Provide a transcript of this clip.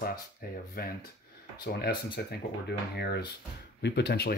Class A event. So in essence, I think what we're doing here is we potentially